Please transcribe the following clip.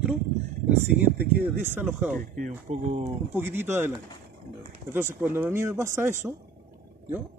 El siguiente quede desalojado. Que un poquitito adelante. Entonces cuando a mí me pasa eso, yo